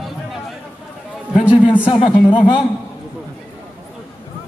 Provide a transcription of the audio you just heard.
Będzie więc salwa honorowa.